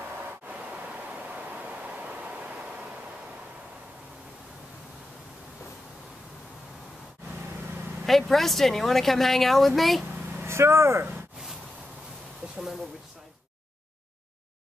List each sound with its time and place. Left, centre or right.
0.5 s pink noise: right
8.1 s speech: centre
10.4 s speech: right